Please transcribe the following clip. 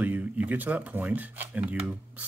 You get to that point and you